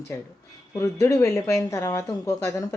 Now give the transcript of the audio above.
వృద్ధుడు వెళ్ళిపోయిన తర్వాత ఇంకొక అతను.